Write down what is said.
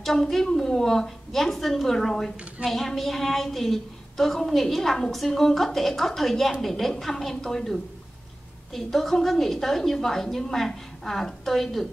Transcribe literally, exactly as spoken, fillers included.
Trong cái mùa Giáng sinh vừa rồi, ngày hai mươi hai, thì tôi không nghĩ là mục sư Ngôn có thể có thời gian để đến thăm em tôi được. Thì tôi không có nghĩ tới như vậy, nhưng mà à, tôi được.